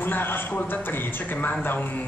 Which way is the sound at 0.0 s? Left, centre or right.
Left.